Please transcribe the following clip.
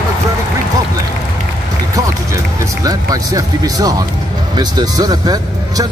Democratic Republic. The contingent is led by Chef de Mission, Mr. Sonapet.